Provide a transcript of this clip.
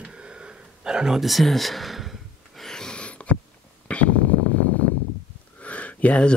I don't know what this is. Yeah, there's a